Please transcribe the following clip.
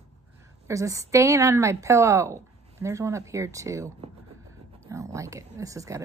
There's a stain on my pillow. And there's one up here too. I don't like it. This has got to